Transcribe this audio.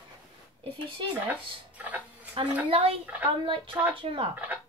If you see this, I'm like charging them up.